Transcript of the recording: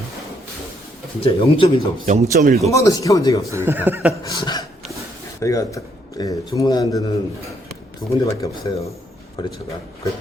진짜 0.1도 없어. 0.1도. 한 번도 시켜본 적이 없으니까. 저희가 딱, 예, 주문하는 데는 두 군데밖에 없어요. 거래처가.